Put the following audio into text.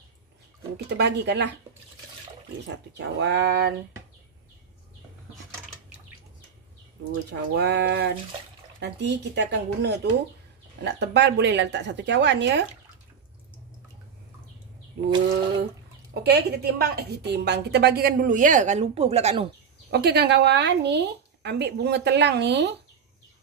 Kita bahagikanlah. Okey, satu cawan, dua cawan. Nanti kita akan guna tu. Nak tebal bolehlah letak satu cawan ya. Dua. Okey, kita timbang. Kita timbang. Kita bagikan dulu ya. Kan lupa pula Kak Noh. Okey kawan-kawan, ni ambil bunga telang ni.